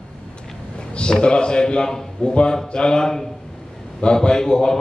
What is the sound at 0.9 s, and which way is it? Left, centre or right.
A man's voice, left.